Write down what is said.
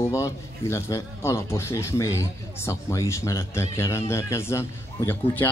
Illetve alapos és mély szakmai ismerettel kell rendelkezzen, hogy a kutyát.